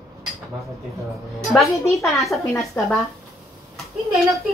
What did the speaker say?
Bakit, tita? Bakit, tita, nasa Pinas ka ba? Hindi,.